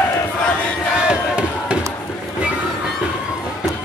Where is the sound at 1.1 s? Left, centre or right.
Centre.